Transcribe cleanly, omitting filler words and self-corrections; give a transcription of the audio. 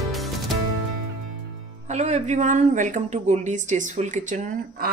Hello everyone, welcome to Goldy's Tasteful Kitchen.